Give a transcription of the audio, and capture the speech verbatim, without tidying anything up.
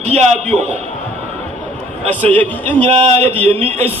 Biara bi wɔ hɔ. Na sɛ yɛde yɛn nyinaa yɛde yɛn ani.